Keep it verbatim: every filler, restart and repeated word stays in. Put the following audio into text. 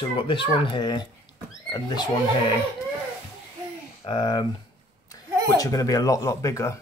So we've got this one here and this one here, um, which are gonna be a lot, lot bigger.